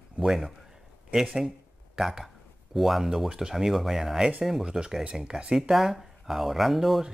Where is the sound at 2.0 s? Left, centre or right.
Centre.